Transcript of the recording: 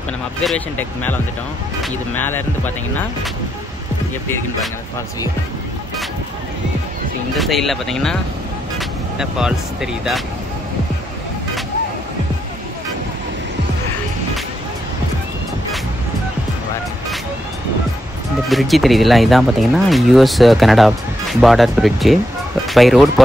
இப்போ நம்ம observation tech மேலே வந்துட்டோம். இது மேலே இருந்து பார்த்தீங்கன்னா எப்படி இருக்குன்னு பாருங்கள் அந்த falls view. So இந்த சைடில் பார்த்தீங்கன்னா இந்த ஃபால்ஸ் தெரியுதா? இந்த பிரிட்ஜு தெரியுதுல்ல, இதான் பார்த்தீங்கன்னா US Canada border bridge. By road.